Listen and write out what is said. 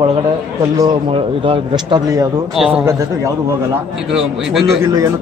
ಒಳಗಡೆ ಕಲ್ಲು ಇದಾಗಿ ಡಸ್ಟ್ ಆಗಲಿ, ಅದು ಕೆಸರು ಗದ್ದೆದು ಯಾವುದು ಹೋಗಲ್ಲ. ಹುಲ್ಲು ಗಿಲ್ಲು ಏನು.